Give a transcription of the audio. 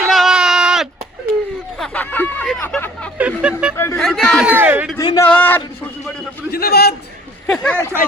জিন্দাবাদ। জিন্দাবাদ। জিন্দাবাদ।